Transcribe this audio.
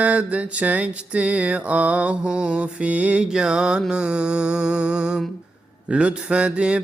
Çekti ahu figanım. Lütfedip.